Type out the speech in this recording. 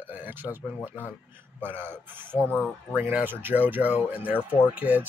Ex-husband, whatnot, but former ring announcer JoJo and their four kids.